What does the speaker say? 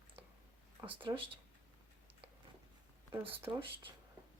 Ostrość. Ostrość.